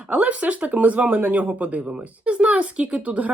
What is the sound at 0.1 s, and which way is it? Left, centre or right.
Speech, right.